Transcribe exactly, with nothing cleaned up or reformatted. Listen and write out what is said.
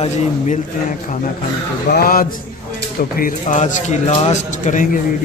जी मिलते हैं खाना खाने के बाद, तो फिर आज की लास्ट करेंगे वीडियो।